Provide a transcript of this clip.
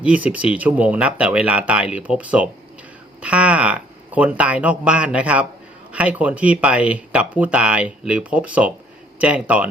24 ชั่วโมงนับแต่เวลาตายหรือพบศพ ถ้าคนตายนอกบ้านนะครับ ให้คนที่ไปกับผู้ตายหรือพบศพ แจ้งต่อ